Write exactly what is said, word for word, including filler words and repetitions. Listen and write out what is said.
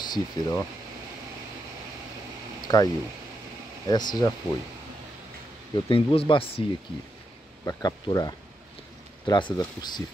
Crucífera, ó. Caiu. Essa já foi. Eu tenho duas bacias aqui para capturar traça da crucífera.